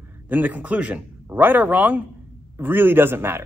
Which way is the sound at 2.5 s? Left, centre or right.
Right.